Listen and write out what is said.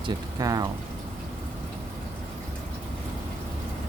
79